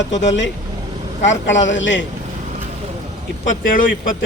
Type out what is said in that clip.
ನೇತೃತ್ವದಲ್ಲಿ ಕಾರ್ಕಳದಲ್ಲಿ 27, 28.